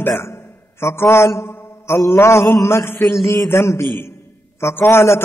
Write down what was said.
فقال: اللهم اغفر لي ذنبي. فقال.